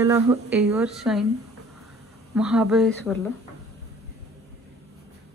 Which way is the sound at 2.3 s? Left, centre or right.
Centre.